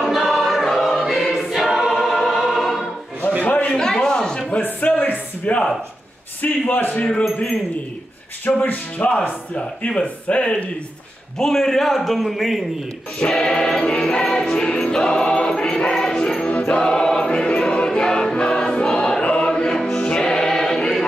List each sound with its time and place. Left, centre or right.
0.0 s choir: centre
3.3 s a sound: left
3.7 s a sound: centre
4.6 s a sound: left
5.5 s speech: left
6.7 s speech: left
8.5 s speech: left
9.6 s speech: left
11.3 s a man's voice: centre
13.3 s music: centre
16.7 s choir: centre